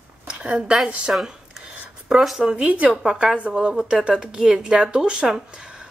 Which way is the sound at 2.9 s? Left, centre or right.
Centre.